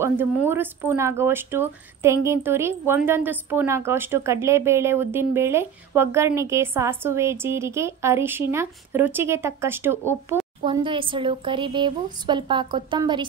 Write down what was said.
ಒಂದು 3 ಸ್ಪೂನ್ ಆಗುವಷ್ಟು ತೆಂಗಿನ ತುರಿ, ಒಂದೊಂದು ಸ್ಪೂನ್ ಆಗುವಷ್ಟು ಕಡಲೆಬೇಳೆ, ಉದ್ದಿನಬೇಳೆ, ಒಗ್ಗರಣೆಗೆ ಸಾಸಿವೆ, ಜೀರಿಗೆ, ಅರಿಶಿನ, ರುಚಿಗೆ ತಕ್ಕಷ್ಟು ಉಪ್ಪು, ಒಂದು ಎಸಳು ಕರಿಬೇವು, ಸ್ವಲ್ಪ ಕೊತ್ತಂಬರಿ.